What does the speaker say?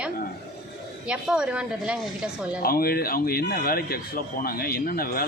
எப்போ வருவேன்றதுலாம் எங்ககிட்ட சொல்லலை. அவங்க என்ன வேலைக்கு ஆக்சுவலாக போனாங்க, என்னென்ன வேலை?